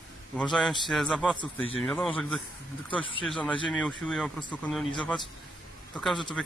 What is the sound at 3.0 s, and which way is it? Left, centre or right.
Speech, centre.